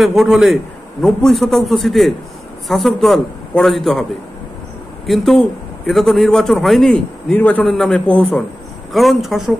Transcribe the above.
Vote হলে 90% সিটে শাসক দল পরাজিত হবে। কিন্তু এটা তো নির্বাচন হয়নি, নির্বাচনের নামে প্রহসন। কারণ 600।